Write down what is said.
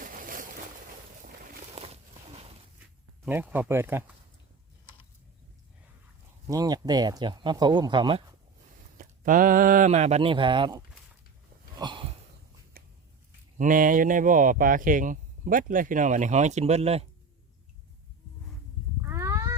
เนี่ยขอเปิดก่อน ยังอยากแดดอยู่มาขออุ้มเขามา ป้ามาบัดนี้ครับ แหน่อยู่ในบ่อปลาเค็งเบิดเลยพี่น้องบัดนี้หอยกินเบิดเลย